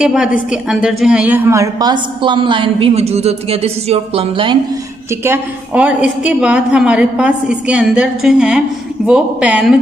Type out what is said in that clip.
के बाद इसके अंदर जो है ये हमारे पास प्लम लाइन भी मौजूद होती है। This is your plumb line, ठीक है। और इसके बाद हमारे पास इसके अंदर जो है वो पैन।